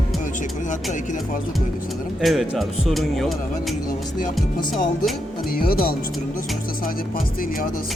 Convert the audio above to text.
Ölçek koyduk. Hatta iki de fazla koyduk sanırım. Evet abi, sorun yok. Ona rağmen uygulamasını yaptı. Pası aldı. Hani yağı da almış durumda. Sonuçta sadece pas değil, yağı da.